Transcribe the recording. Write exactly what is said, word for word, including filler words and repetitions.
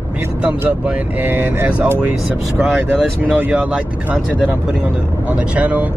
Hit the thumbs up button, and as always, subscribe. That lets me know y'all like the content that I'm putting on the on the channel.